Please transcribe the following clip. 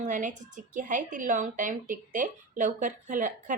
शेंगदाण्याची चिक्की आहे ती लाँग टाईम टिकते, लवकर.